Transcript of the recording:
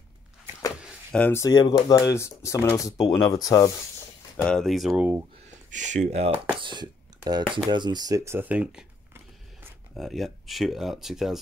So yeah, we've got those. Someone else has bought another tub. These are all Shootout 2006, I think. Yeah, Shootout.